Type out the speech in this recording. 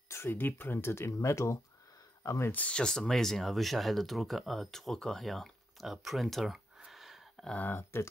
3D printed in metal. I mean, it's just amazing. I wish I had a Drucker, a printer that